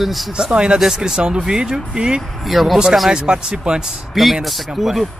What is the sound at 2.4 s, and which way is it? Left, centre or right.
Speech, centre.